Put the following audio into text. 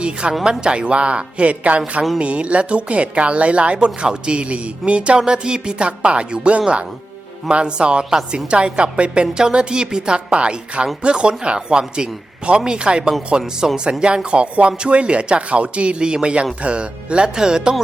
อีคังมั่นใจว่าเหตุการณ์ครั้งนี้และทุกเหตุการณ์ร้ายๆบนเขาจีรี มีเจ้าหน้าที่พิทักษ์ป่าอยู่เบื้องหลัง มานซอตัดสินใจกลับไปเป็นเจ้าหน้าที่พิทักษ์ป่าอีกครั้งเพื่อค้นหาความจริง เพราะมีใครบางคนส่งสัญญาณขอความช่วยเหลือจากเขาจีรีมายังเธอ และเธอต้อง